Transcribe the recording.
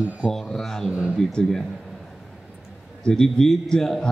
Koral gitu ya. Jadi beda.